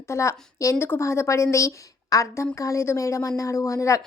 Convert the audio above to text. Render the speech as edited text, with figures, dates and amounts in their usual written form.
తల ఎందుకు బాధపడింది అర్థం కాలేదు మేడం అన్నాడు అనురాగ్.